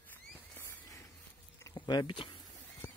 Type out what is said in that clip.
Rabbit.